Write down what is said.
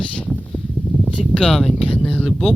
Цікавеньке, не глибоко.